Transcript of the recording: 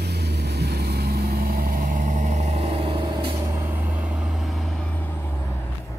(no speech)